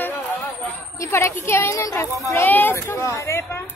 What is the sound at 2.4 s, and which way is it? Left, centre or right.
Speech, left.